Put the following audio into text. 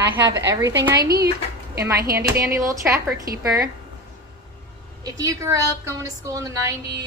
I have everything I need in my handy dandy little Trapper Keeper. If you grew up going to school in the 90s,